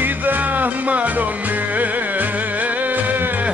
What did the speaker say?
Είδα μάλλον.